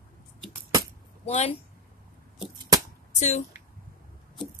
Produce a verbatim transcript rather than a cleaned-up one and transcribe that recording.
One, two,